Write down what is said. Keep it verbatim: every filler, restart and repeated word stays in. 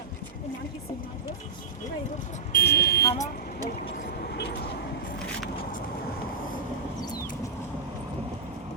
Hamo.